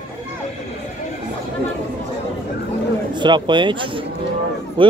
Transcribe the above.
Сурап коеюнчу. Вы.